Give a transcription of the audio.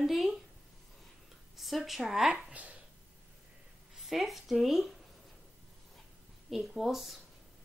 Subtract 50 equals.